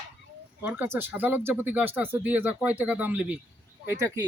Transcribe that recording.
ওর কাছে সাদা লজ্জাপতি গাছটা আছে, দিয়ে যা, কয় টাকা দাম নিবি? এটা কি?